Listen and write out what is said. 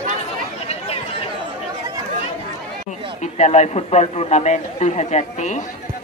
বিদ্যালয় football tournament 2023।